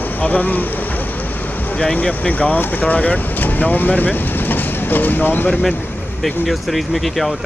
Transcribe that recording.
अब हम जाएंगे अपने गांव पिथौरागढ़ नवंबर में, तो नवंबर में देखेंगे उस सीरीज़ में कि क्या होता।